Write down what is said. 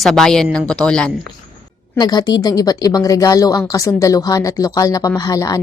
Sa bayan ng Botolan. Naghatid ng iba't ibang regalo ang kasundaluhan at lokal na pamahalaan.